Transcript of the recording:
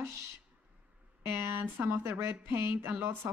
And some of the red paint and lots of